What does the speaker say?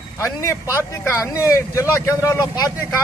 అన్ని జిల్లా కేంద్రాల్లో పార్టీ.